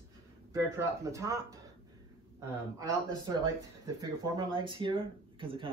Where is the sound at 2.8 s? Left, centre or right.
Centre.